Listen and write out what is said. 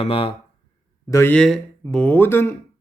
아마 너희의 모든